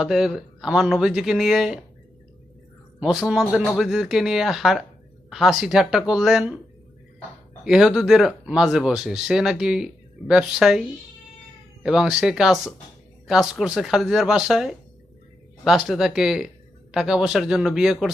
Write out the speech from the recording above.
তাদের আমার নবীজিকে নিয়ে, মুসলমানদের নবীজিকে নিয়ে হাসি ঠাট্টা করলেন ইহুদিদের মাঝে বসে। সে নাকি ব্যবসায়ী এবং সে কাজ কাজ করছে খাদিজার বাসায়, লাস্টে তাকে টাকা পয়সার জন্য বিয়ে করছে।